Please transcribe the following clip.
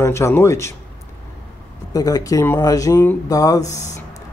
Durante a noite. Vou pegar aqui a imagem das